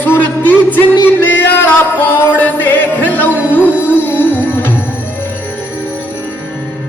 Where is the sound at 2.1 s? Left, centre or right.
Left.